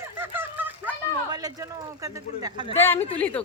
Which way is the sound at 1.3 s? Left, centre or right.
Centre.